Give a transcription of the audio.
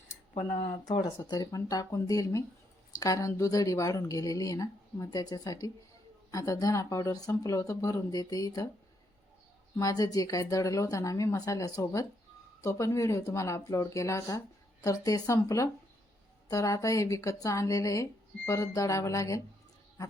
पण थोडंसं तरी पण टाकून देईल मी, कारण दुधडी वाढून गेलेली आहे ना, मग त्याच्यासाठी. आता धना पावडर संपलं होतं, भरून देते इथं. माझं जे काय दडलं होतं ना मी मसाल्यासोबत, तो पण व्हिडिओ तुम्हाला अपलोड केला होता, तर ते संपलं. तर आता हे विकतचं आणलेलं आहे, परत दडावं लागेल.